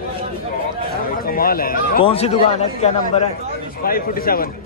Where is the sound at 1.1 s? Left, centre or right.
Left.